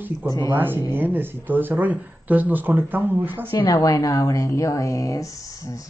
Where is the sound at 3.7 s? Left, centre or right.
Left.